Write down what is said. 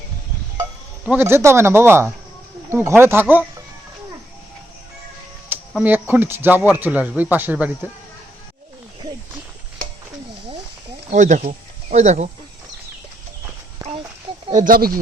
তোমাকে যেতে হবে না বাবা, তুমি ঘরে থাকো, আমি এক্ষুনি যাবো আর চলে আসবো এই পাশের বাড়িতে। ওই দেখো, ওই দেখো, এ যাবে কি?